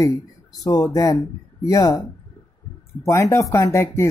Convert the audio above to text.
So then here point of contact is.